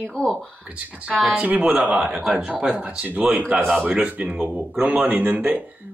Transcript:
그치. 약간 TV 보다가 약간 소파에서 같이 누워 있다가 뭐 이럴 수도 있는 거고 그런 건 있는데.